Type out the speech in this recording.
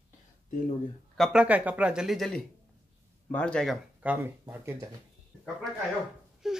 तेल हो गया। कपड़ा का है, कपड़ा जल्दी जल्दी, बाहर जाएगा काम में, मार्केट जाने। कपड़ा का है हो?